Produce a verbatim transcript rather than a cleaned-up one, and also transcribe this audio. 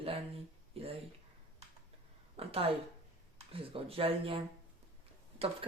Leni, Lej. A tutaj wszystko oddzielnie. To w